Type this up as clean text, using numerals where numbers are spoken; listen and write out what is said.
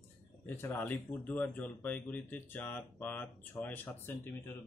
এছাড়া আলিপুরদুয়ার, জলপাইগুড়িতে 4, 5, 6, 7 সেন্টিমিটার।